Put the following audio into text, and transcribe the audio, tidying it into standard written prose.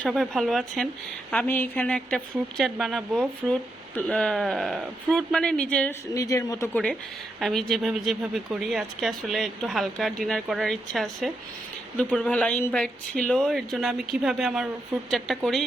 সবাই ভালো আছেন। আমি এখানে একটা ফ্রুট চাট বানাবো। ফ্রুট মানে নিজের নিজের মতো করে আমি যেভাবে যেভাবে করি। আজকে আসলে একটু হালকা ডিনার করার ইচ্ছা আছে, দুপুরবেলা ইনভাইট ছিল, এর জন্য আমি কিভাবে আমার ফ্রুট চাটটা করি।